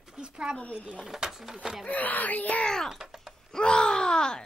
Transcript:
He's probably the only person who could ever. Roar, yeah! Roar!